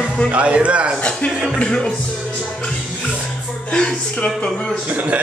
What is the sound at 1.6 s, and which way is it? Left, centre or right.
Speech, centre.